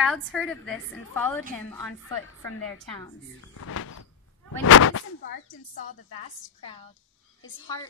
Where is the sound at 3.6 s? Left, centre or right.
Left.